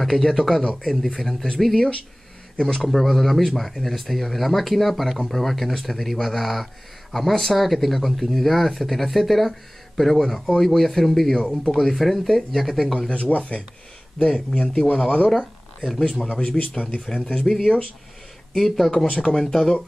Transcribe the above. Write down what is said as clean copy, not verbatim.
Que ya he tocado en diferentes vídeos. Hemos comprobado la misma en el exterior de la máquina para comprobar que no esté derivada a masa, que tenga continuidad, etcétera, etcétera. Pero bueno, hoy voy a hacer un vídeo un poco diferente, ya que tengo el desguace de mi antigua lavadora. El mismo lo habéis visto en diferentes vídeos. Y tal como os he comentado,